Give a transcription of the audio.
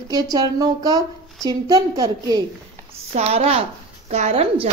के चरणों का चिंतन करके सारा कारण।